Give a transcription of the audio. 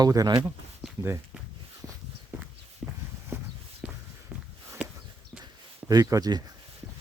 하고 되나요? 네. 여기까지.